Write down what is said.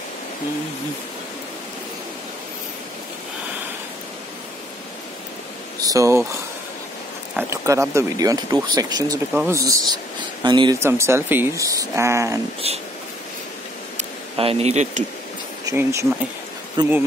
So I had to cut up the video into two sections because I needed some selfies and I needed to remove.